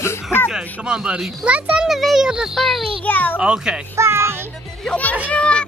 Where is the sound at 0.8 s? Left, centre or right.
Centre.